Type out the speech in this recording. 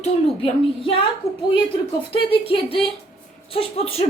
To lubię. Ja kupuję tylko wtedy, kiedy coś potrzebuję.